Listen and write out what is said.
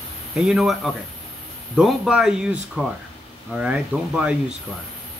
And you know what? Okay. Don't buy a used car. All right? Don't buy a used car.